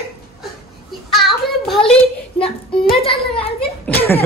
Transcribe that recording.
आपने भली नजर लगा दी।